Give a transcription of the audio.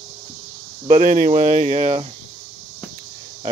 But anyway, yeah. I